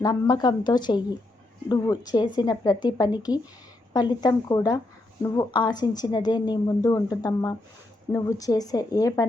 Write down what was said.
నమ్మకంతో చెయ్యి. నువ్వు చేసిన ప్రతి పనికి ఫలితం కూడా నువ్వు ఆశించినదే నీ ముందు ఉంటుందమ్మా. నువ్వు చేసే ఏ పని.